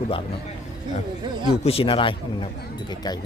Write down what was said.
กุดบากเนาะ อยู่กุชินารายณ์นะครับอยู่ไกลๆ